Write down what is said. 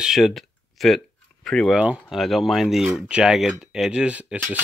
Should fit pretty well. I don't mind the jagged edges. It's just